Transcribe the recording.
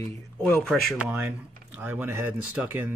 The oil pressure line, I went ahead and stuck in